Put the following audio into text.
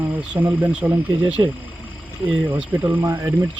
સોનલબેન સોલંકી જે છે એ હોસ્પિટલમાં એડમિટ.